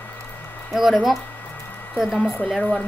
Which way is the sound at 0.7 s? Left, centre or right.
Centre.